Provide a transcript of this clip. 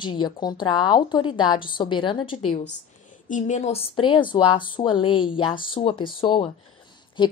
Contra a autoridade soberana de Deus e menosprezo à sua lei e à sua pessoa,